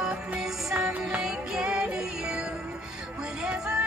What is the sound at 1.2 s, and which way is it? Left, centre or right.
Music, centre.